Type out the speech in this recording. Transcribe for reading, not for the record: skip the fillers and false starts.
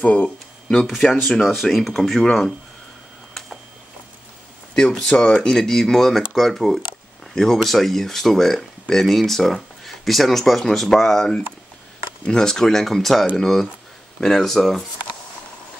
Få noget på fjernsynet og så en på computeren. Det er jo så en af de måder, man kan gøre det på. Jeg håber så, I forstod, hvad jeg mener. Så hvis I har nogle spørgsmål, så bare skriv en eller anden kommentar eller noget. Men altså.